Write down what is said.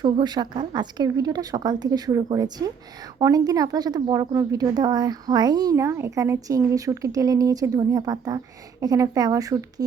শুভ সকাল। আজকের ভিডিওটা সকাল থেকে শুরু করেছি। অনেকদিন আপনার সাথে বড় কোনো ভিডিও দেওয়া হয়ই না। এখানে চিংড়ি শুটকি টেলে নিয়েছি, ধনিয়া পাতা, এখানে ফেওয়া শুটকি।